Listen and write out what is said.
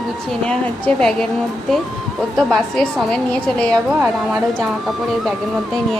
গুছিয়ে নেওয়া হচ্ছে ব্যাগের মধ্যে। ওর তো বাসের সমেত নিয়ে চলে যাবো, আর আমারও জামা কাপড় এই ব্যাগের মধ্যেই নিয়ে।